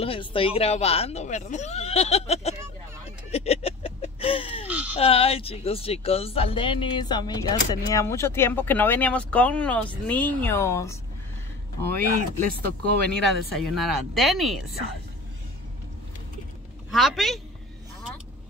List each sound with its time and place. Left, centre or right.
0.0 s speech: left
3.3 s a sound: left
4.6 s a sound: centre
4.9 s speech: left
11.9 s speech: right
13.7 s speech: centre
16.9 s speech: centre